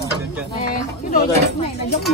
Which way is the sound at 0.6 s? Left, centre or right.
Left.